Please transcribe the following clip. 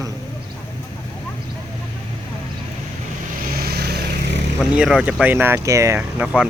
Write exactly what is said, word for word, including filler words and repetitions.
วันนี้เราจะไปนาแกนคร